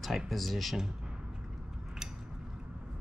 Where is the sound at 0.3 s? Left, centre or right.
Centre.